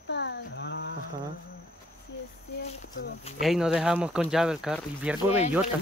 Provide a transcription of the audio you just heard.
Ajá. Sí, es cierto. Ey, no dejamos con llave el carro. Y Virgo bellota.